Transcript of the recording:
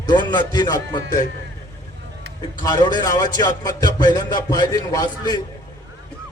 दोन ना तीन आत्महत्या आहेत. खारोडे नावाची आत्महत्या पहिल्यांदा पाहिली आणि वाचली.